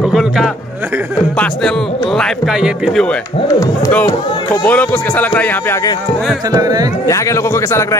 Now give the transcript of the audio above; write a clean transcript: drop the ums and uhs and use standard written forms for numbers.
Google का personal life का ये वीडियो है। तो बोलो कुछ, कैसा लग रहा है यहाँ पे आके? बहुत अच्छा लग रहा है। यहाँ के लोगों को कैसा लग रहा है?